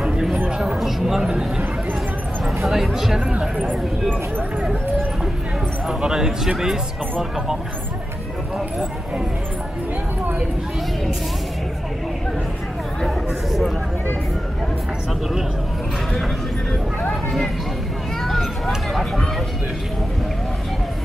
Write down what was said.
Gemi boşalttı, şundan bineceğiz. Onlara yetişelim de. Onlara yetişemeyiz. Kapılar kapanmış. Sen durur.